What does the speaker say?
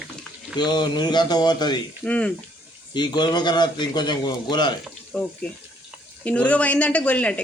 ఇగో నురుగంతా పోతుంది. ఈ గోధుమ కర్ర ఇంకొంచెం గోలాలి. ఓకే, ఈ నురుగ పోయిందంటే గొల్లినట్టే.